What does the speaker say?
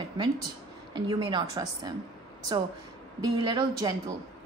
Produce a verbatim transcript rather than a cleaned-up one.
Commitment, and you may not trust them. So be a little gentle.